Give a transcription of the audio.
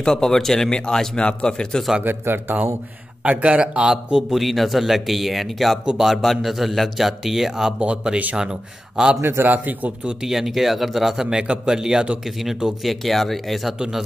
Power channel में आज मैं आपका फिर से स्वागत करता हूं। अगर आपको बुरी नज़र लग गई है, यानी कि आपको बार बार नज़र लग जाती है, आप बहुत परेशान हो, आपने ज़रा सी खूबसूरती यानी कि अगर ज़रा सा मेकअप कर लिया तो किसी ने टोक दिया कि यार ऐसा तो नज़र।